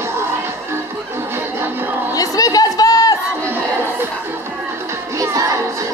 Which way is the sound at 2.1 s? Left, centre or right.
Left.